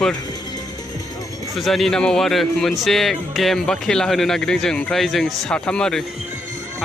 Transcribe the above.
फुजानि नामाव आरो मोनसे गेम बा खेला होनो नागिरदों जों। ओमफ्राय जों साथाम आरो।